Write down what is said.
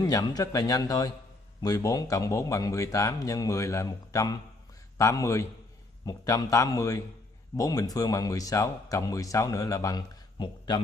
Nhẩm rất là nhanh thôi. 14 cộng 4 bằng 18 nhân 10 là 180. 180, 4 bình phương bằng 16, cộng 16 nữa là bằng 100.